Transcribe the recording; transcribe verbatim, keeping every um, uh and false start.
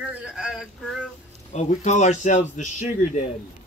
Your uh, group? Oh, we call ourselves the Sugar Daddies.